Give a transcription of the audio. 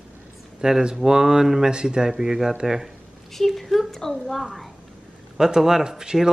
That is one messy diaper you got there. She pooped a lot. That's a lot of, she ate a